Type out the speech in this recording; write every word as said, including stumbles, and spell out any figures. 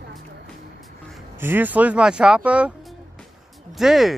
Did you just lose my Chapo? Dude.